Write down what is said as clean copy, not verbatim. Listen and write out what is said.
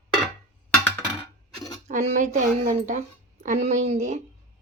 అన్నం అయితే అయిందంట, అన్నమైంది.